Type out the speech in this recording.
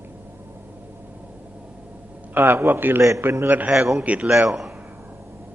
หากว่ากิเลสเป็นเนื้อแท้ของจิตแล้ว